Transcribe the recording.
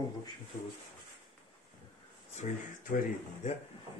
В общем-то, вот своих творений, да?